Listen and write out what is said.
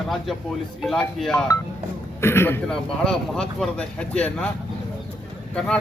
ರಾಜ್ಯ ಪೊಲೀಸ್ ಇಲಾಖೆಯ ಇವತ್ತಿನ ಬಹಳ ಮಹತ್ವದ ಹೆಜ್ಜೆಯನ್ನು ಕರ್ನಾಟಕ.